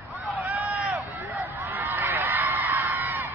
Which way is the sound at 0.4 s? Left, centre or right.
Right.